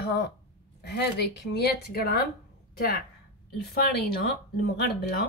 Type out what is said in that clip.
هذيك 100 غرام تاع الفارينه المغربله.